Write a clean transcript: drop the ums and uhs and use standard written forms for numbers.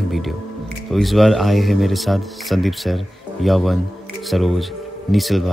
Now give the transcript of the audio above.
Video. तो इस बार आए हैं मेरे साथ संदीप सर, यवन, सरोज, निसल।